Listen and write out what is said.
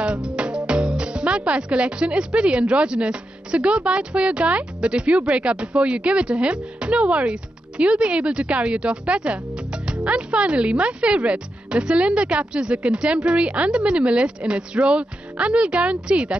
Magppie's collection is pretty androgynous, so go buy it for your guy, but if you break up before you give it to him, no worries, you'll be able to carry it off better. And finally, my favorite, the cylinder captures the contemporary and the minimalist in its role and will guarantee that